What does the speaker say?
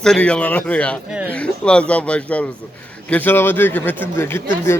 Senin yalan ya. Lan sen başlar mısın? Geçen ama diyor ki Metin diyor gittim diyor.